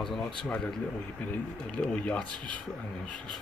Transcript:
I like to add a little bit of a little yacht, just